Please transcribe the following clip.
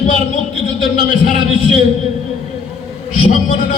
এবার মুক্তিযুদ্ধের নামে সারা বিশ্বে সম্মাননা।